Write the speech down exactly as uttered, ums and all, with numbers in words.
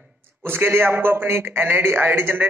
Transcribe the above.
उसके लिए आपको अपनी एक N A D I D generate.